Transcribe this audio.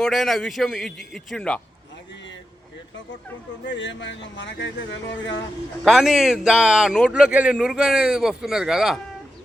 ఎవడైనా విషయం ఇచ్చిండా? అది ఎట్లా కొట్టుకుంటుందో ఏమైందో మనకైతే తెలియదు కదా. కానీ నోట్లోకి వెళ్ళి నురుగు అనేది వస్తున్నది కదా.